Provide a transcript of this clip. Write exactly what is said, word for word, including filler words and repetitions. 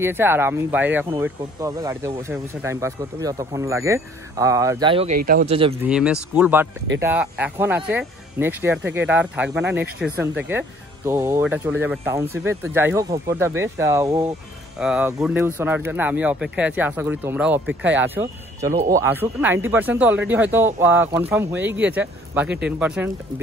দিয়েছে। আর আমি বাইরে এখন ওয়েট করতে হবে, গাড়িতে বসে বসে টাইম পাস করতে হবে যতক্ষণ লাগে। আর যাই হোক, এইটা হচ্ছে যে VMS school, but এটা এখন আছে, নেক্সট ইয়ার থেকে এটা আর থাকবে না, নেক্সট সেশন থেকে তো এটা চলে যাবে টাউনশিপে। তো যাই হোক, hope for the best. O good news শোনার জন্য আমি অপেক্ষায় আছি, আশা করি তোমরাও অপেক্ষায় আছো। চলো ও আসুক, নাইনটি পার্সেন্ট তো অলরেডি হয়তো কনফার্ম হয়েই গিয়েছে, বাকি টেন পার্সেন্ট।